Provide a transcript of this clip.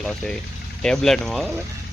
છે ટેબ્લેટમાં. હવે.